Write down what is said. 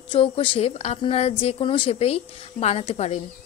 চৌকো শেপ, আপনারা যে কোনো শেপেই বানাতে পারেন।